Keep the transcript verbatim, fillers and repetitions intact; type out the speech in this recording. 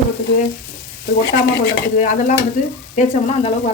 போடுறதுக்கு, ஒட்டாமல் கொள்றதுக்கு அதெல்லாம் வந்துட்டு தேய்ச்சோம்னா அந்த அளவுக்கு.